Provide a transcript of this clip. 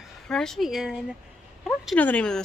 We're actually in, I don't actually know the name of this.